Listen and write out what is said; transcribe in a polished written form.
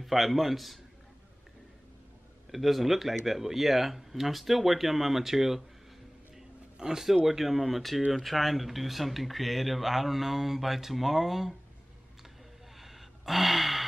5 months. It doesn't look like that, but yeah, I'm still working on my material. I'm trying to do something creative. I don't know, by tomorrow.